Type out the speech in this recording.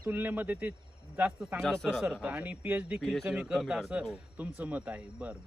तुलनेमध्ये ते जास्त चांगलं पसरतं जास्त राहतं, हा. आणि पीएच देखील कमी pH level कमी करते, करतं असं हो. तुमचं मत आहे. बरं.